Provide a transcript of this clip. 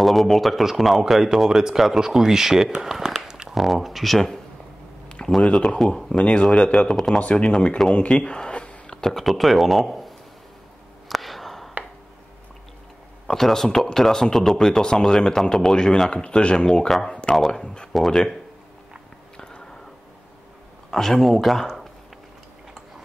Lebo bol tak trošku na okraji toho vrecka, trošku vyššie. Čiže bude to trochu menej zohriaté, ja to potom asi hodím do mikrovlnky. Tak toto je ono. A teraz som to doplietol, samozrejme tam to bol ryžový nákyp, toto je žemlovka, ale v pohode. A žemlovka.